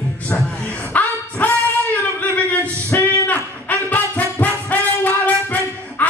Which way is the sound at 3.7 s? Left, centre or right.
Left.